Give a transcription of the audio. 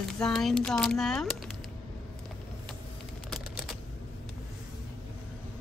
Designs on them.